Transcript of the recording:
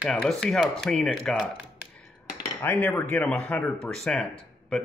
Now let's see how clean it got. I never get them 100%, but